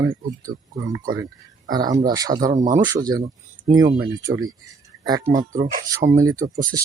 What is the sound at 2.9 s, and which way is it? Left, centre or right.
Speech, centre.